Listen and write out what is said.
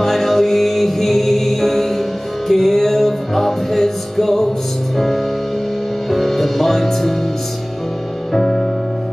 Finally he gave up his ghost. The mountains.